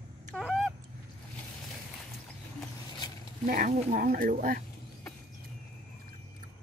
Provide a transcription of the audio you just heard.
Mẹ ăn ngủ ngon nữa lụa.